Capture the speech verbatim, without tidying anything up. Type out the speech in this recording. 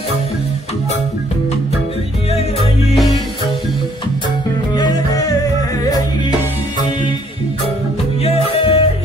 Yeah, yeah, yeah.